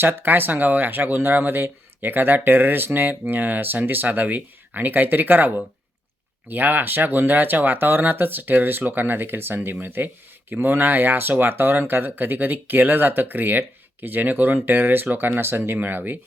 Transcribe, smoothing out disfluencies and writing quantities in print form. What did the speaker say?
अशात काय सांगावं, अशा गोंधळामध्ये एखाद्या टेररिस्टने संधी साधावी आणि काहीतरी करावं. या अशा गोंधळाच्या वातावरणातच टेररिस्ट लोकांना देखील संधी मिळते. किंबहुना या असं वातावरण कधी कधी केलं जातं क्रिएट, की जेणेकरून टेररिस्ट लोकांना संधी मिळावी.